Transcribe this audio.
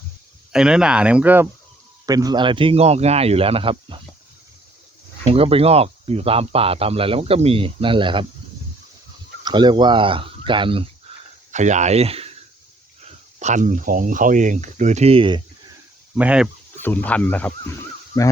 ไอ้น้อยหน่าเนี่ยมันก็เป็นอะไรที่งอกง่ายอยู่แล้วนะครับ มันก็ไปงอกอยู่ตามป่าตามอะไรแล้วมันก็มีนั่นแหละครับ เขาเรียกว่าการขยายพันธุ์ของเขาเองโดยที่ไม่ให้สูญพันธุ์นะครับ